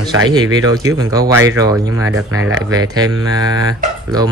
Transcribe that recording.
Sảy thì video trước mình có quay rồi, nhưng mà đợt này lại về thêm lô.